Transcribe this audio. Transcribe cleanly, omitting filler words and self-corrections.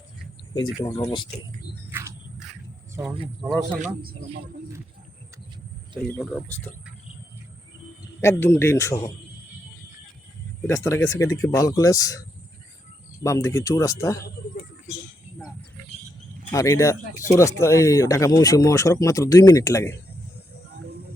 এই যে প্লটের অবস্থা। ভালো আছেন না? এই প্লটের অবস্থা একদম ড্রেন সহ। এই রাস্তাটা গেছে এদিকে বাল কলেজ, বাম দিকে চৌরাস্তা, আর এটা চৌরাস্তা, এই ঢাকা ময়মনসিংহ মহাসড়ক মাত্র 2 মিনিট লাগে।